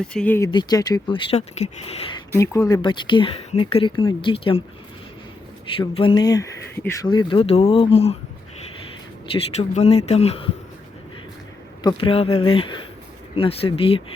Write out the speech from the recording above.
Цієї дитячої площадки ніколи батьки не крикнуть дітям, щоб вони йшли додому, чи щоб вони там поправили на собі.